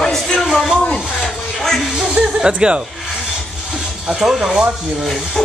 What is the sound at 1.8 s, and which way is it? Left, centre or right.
Speech, centre.